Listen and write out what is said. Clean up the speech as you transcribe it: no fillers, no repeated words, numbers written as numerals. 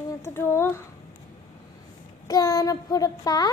At the door. Gonna put it back.